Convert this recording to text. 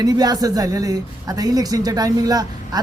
बी असंच झालेलं आहे. आता इलेक्शनच्या टायमिंगला.